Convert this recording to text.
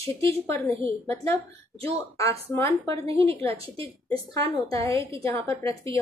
क्षितिज पर नहीं, मतलब जो आसमान पर नहीं निकला। क्षितिज स्थान होता है कि जहाँ पर पृथ्वी।